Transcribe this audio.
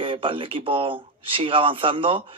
Para el equipo siga avanzando.